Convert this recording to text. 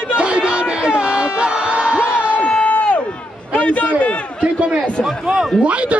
Vai dar merda! Vai! É isso aí. Quem começa? White.